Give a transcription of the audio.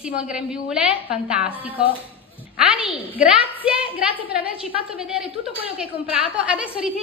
Il grembiule, fantastico. Ani, grazie, grazie per averci fatto vedere tutto quello che hai comprato. Adesso ritiriamo.